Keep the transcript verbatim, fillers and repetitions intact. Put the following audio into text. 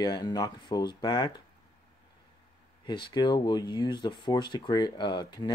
And knocking foes back. His skill will use the force to create a kinetic.